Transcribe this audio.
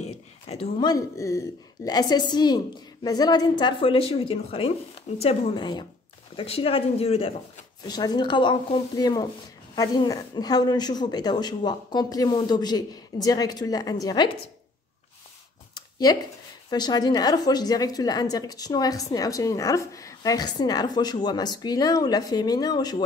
هادو هما الأساسيين. مازال غادي نتعرفوا على شي وحدين اخرين، انتبهوا معايا. داكشي اللي غادي نديرو دابا فاش غادي نلقاو un complément، غادي نحاولوا نشوفوا بعدا واش هو complément d'objet direct ولا indirect، ياك؟ فاش غادي نعرف واش direct ولا indirect، شنو غيخصني عاوتاني نعرف؟ غيخصني نعرف واش هو masculin ولا féminin، واش هو.